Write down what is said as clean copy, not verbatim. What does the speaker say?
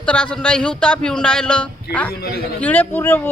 त्रास होऊन राहिला, हिवताप येऊन राहिलं, किडे पुरे.